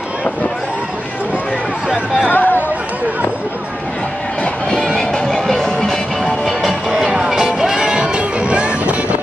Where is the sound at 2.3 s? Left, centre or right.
Left.